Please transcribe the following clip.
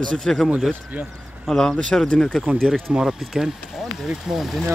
Azul fell-ak a Mulud. Voilà, d acu ara d-tiniḍ akka directement rapide kan? Directement,